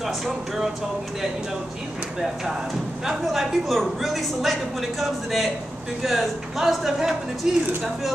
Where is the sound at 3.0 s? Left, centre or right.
Centre.